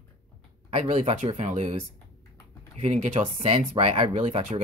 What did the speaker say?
I really thought you were finna lose. If you didn't get your sense right, I really thought you were